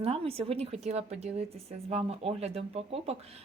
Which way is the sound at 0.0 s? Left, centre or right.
Right.